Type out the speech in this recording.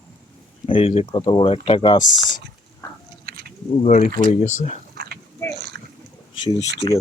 এই যে কত বড় একটা গাছ উগাড়ি পড়ে গেছে। শিরিষটি।